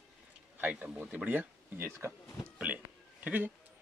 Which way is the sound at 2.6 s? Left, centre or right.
Right.